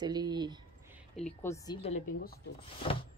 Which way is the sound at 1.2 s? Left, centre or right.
Centre.